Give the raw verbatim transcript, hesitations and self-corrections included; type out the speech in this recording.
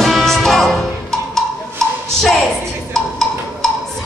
Шпок. Шесть.